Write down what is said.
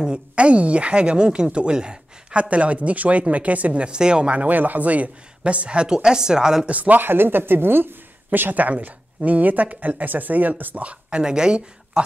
يعني اي حاجة ممكن تقولها حتى لو هتديك شوية مكاسب نفسية ومعنويه لحظيه، بس هتؤثر على الإصلاح اللي انت بتبنيه، مش هتعملها. نيتك الأساسية الإصلاح، أنا جاي.